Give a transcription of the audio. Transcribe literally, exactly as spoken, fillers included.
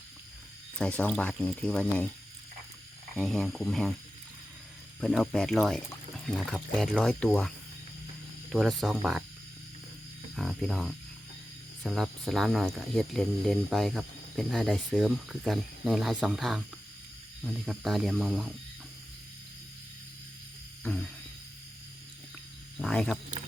ใส่สองบาทนี่ถือว่าใหญ่ ใหญ่แห้งคุ้มแห้ง เพิ่นเอาแปดร้อยนะครับแปดร้อยตัว ตัวละสองบาท อ่าพี่น้อง สำหรับสลามหน่อยก็เฮ็ดเล่นเล่นไปครับ เป็นรายได้เสริมคือกันในหลายสองทาง มาเลยครับตาเดียมเมาเมา อืม หลายครับ